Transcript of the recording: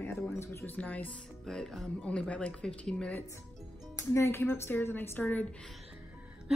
My other ones, which was nice, but only by like 15 minutes. And then I came upstairs and I started my